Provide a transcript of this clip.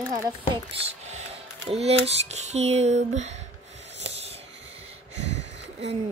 How to fix this cube. And